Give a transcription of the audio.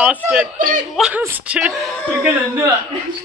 Lost it. They lost it. You're going to nut.